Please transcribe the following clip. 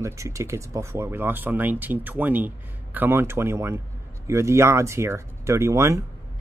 The two tickets before. We lost on 19, 20. Come on, 21. You're the odds here. 31.